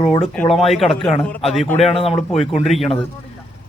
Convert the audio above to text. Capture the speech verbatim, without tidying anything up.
Road കുളമായി കിടക്കുകയാണ്. അതിൽ കൂടെയാണ് നമ്മൾ പോയിക്കൊണ്ടിരിക്കുന്നത്.